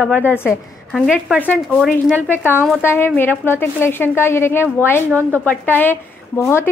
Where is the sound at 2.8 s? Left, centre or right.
Left.